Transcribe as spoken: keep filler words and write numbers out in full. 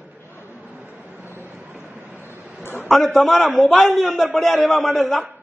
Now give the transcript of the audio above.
અને તમારા મોબાઈલની અંદર પડ્યા રહેવા માટે લાખ.